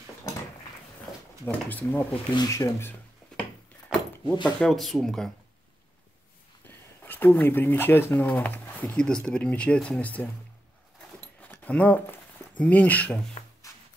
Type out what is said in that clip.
Допустим, на пол перемещаемся. Вот такая вот сумка. Что в ней примечательного? Какие достопримечательности? Она меньше.